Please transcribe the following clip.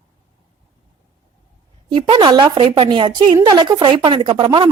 இப்போ நல்லா ஃப்ரை பண்ணியாச்சு. இந்த அளவுக்கு ஃப்ரை பண்ணதுக்கு அப்புறமா நம்ம